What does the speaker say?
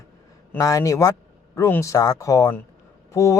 นายนิวัฒน์ รุ่งสาคร ผู้